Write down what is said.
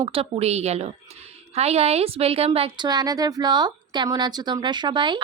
মুখটা পুড়েই গেল। Hi guys, welcome back to another vlog. কেমন আছো তোমরা সবাই?